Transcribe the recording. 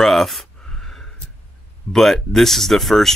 Rough, but this is the first